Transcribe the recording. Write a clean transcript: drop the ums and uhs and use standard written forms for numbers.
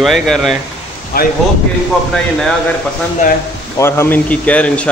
Enjoy कर रहे हैं। I hope कि इनको अपना ये नया घर पसंद आए और हम इनकी केयर।